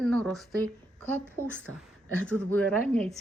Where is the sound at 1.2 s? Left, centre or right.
Centre.